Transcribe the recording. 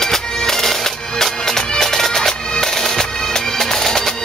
(no speech)